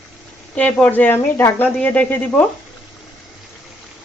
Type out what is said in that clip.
তো এই পর্যায়ে আমি ঢাকনা দিয়ে রেখে দিব।